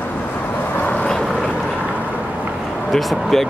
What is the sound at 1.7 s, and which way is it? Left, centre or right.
Vehicle, right.